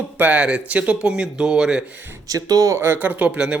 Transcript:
Перець, чи то помідори, чи то картопля. Не.